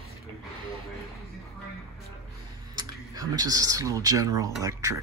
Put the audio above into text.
How much is this little General Electric?